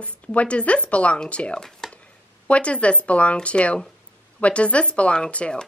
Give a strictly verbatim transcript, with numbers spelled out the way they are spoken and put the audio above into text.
What does this belong to? What does this belong to? What does this belong to?